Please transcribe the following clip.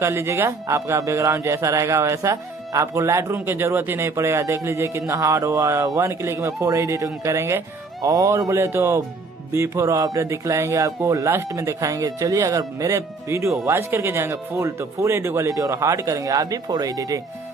कर लीजिएगा, आपका बैकग्राउंड जैसा रहेगा वैसा, आपको लाइटरूम की जरूरत ही नहीं पड़ेगा। देख लीजिए कितना हार्ड हुआ, वन क्लिक में फोटो एडिटिंग करेंगे और बोले तो बिफोर आफ्टर दिखलाएंगे आपको, लास्ट में दिखाएंगे। चलिए अगर मेरे वीडियो वॉच करके जाएंगे फुल तो full HD quality और हार्ड करेंगे आप भी फोटो एडिटिंग।